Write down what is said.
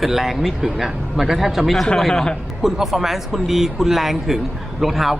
กิดแรงไม่ถึงอ่ะ มันก็แทบจะไม่ช่วยเนาะ คุณ performance คุณดี คุณแรงถึงรองเท้า